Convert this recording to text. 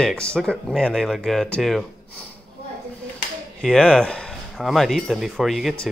Sticks. Look at, man, they look good too. What, the fish sticks? Yeah, I might eat them before you get to.